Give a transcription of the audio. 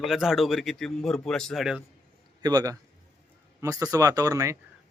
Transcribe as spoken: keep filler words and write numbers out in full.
बघा, झाडं वगैरे किती भरपूर अशी झाडे आहेत. हे बघा, मस्त असं वातावरण आहे.